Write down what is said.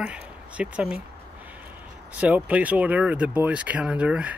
Sit, Sammy. So please order the boys' calendar.